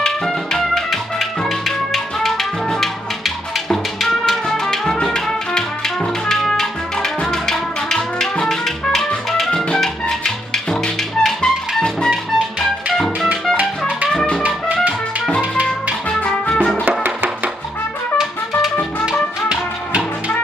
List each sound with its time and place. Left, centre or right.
0.2 s music: centre
12.9 s music: centre
16.1 s music: left